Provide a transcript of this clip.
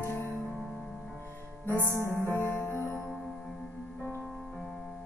Messing around.